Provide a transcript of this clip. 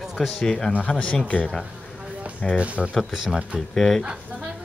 少し歯の神経が、取ってしまっていて。